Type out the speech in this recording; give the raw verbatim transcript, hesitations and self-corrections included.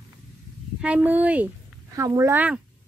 hai mươi Hồng Loan.